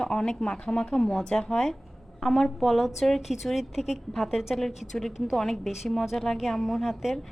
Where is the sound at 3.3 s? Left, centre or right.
Centre.